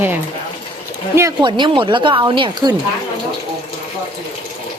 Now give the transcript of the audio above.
พง เนี่ยขวดเนี่ยหมดแล้วก็เอาเนี่ยขึ้น